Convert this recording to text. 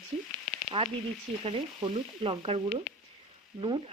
আর দিয়ে দিচ্ছি এখানে হলুদ, লঙ্কার গুঁড়ো, নুন।